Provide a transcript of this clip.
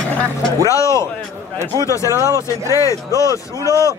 Jurado, el punto se lo damos en 3, 2, 1.